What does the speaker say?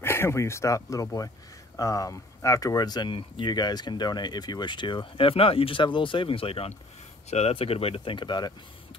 Will you stop, little boy? Afterwards, then you guys can donate if you wish to. And if not, you just have a little savings later on. So that's a good way to think about it.